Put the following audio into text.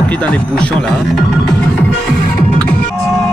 Pris dans les bouchons là.